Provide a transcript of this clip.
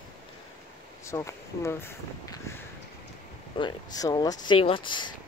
So let's see what's.